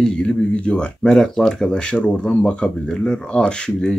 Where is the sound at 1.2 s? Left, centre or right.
Centre.